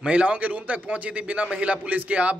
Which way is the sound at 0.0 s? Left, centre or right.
Right.